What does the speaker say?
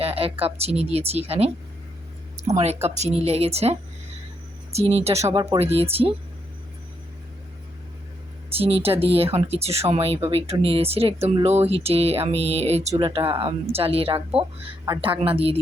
1 cup চিনি দিয়েছি এখানে। আমার 1 কাপ চিনি লেগেছে। চিনিটা সবার পরে দিয়েছি। চিনিটা দিয়ে এখন কিছু সময় এইভাবে একটু নেড়ে চেড়ে একদম লো হিটে আমি এই চুলাটা জ্বালিয়ে রাখবো আর ঢাকনা দিয়ে দিব।